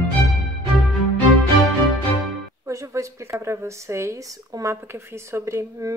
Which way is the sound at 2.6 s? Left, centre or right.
Right.